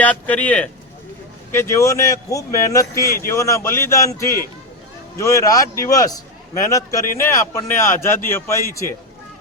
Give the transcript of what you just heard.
યાદ કરીએ કે જેઓને ખૂબ મહેનતથી, જેઓના બલિદાનથી, જો એ રાત દિવસ મહેનત કરીને આપણને આ આઝાદી અપાઈ છે.